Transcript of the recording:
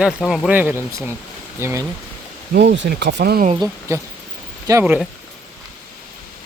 Gel tamam, buraya verelim senin yemeğini. Ne oldu senin kafana, ne oldu? Gel. Gel buraya.